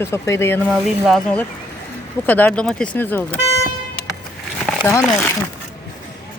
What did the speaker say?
Sopayı da yanıma alayım, lazım olur. Bu kadar domatesimiz oldu. Daha ne olsun?